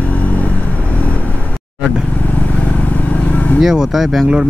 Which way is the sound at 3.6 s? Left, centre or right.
Centre.